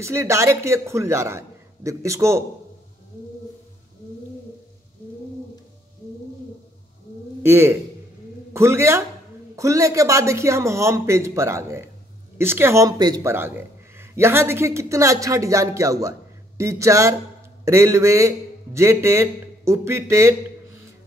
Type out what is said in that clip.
इसलिए डायरेक्ट ये खुल जा रहा है। इसको ये खुल गया। खुलने के बाद देखिए हम होम पेज पर आ गए, इसके होम पेज पर आ गए। यहाँ देखिए कितना अच्छा डिजाइन किया हुआ है, teacher, railway, JTET, UPTET।